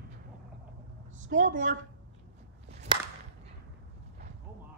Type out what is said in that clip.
Scoreboard. Oh my.